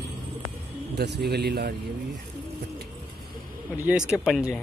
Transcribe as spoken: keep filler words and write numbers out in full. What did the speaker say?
दसवीं गली ला रही है अभी ये पट्टी। और ये इसके पंजे हैं।